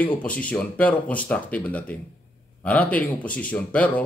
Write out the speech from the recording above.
Opposition pero constructive ang dating. Manatiling opposition pero